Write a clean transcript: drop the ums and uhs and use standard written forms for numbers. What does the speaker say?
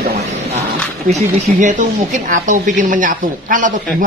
Mas. Nah, visi-visinya itu mungkin atau bikin menyatukan atau gimana?